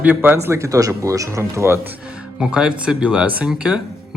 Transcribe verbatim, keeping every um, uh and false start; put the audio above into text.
Тобі пензлики теж будеш ґрунтувати. Мукаївце білесеньке.